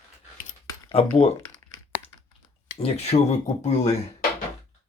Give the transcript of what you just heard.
Або якщо ви купили.